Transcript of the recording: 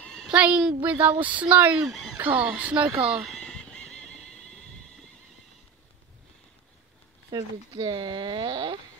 Playing with our snow car. Over there.